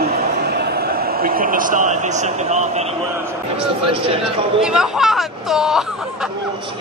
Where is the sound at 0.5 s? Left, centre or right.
Right.